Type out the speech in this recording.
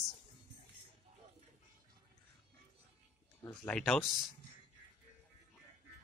Light house.